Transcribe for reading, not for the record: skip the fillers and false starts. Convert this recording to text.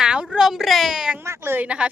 าวลมแรงมากเลยนะคะ